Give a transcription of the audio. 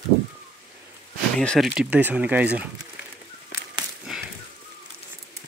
हामी यसरी टिप्दैछौँ नि गाइजहरू।